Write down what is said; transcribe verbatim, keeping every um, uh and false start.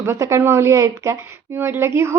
शुभ सकाळ माऊली आहेत का? मी म्हटलं की हो.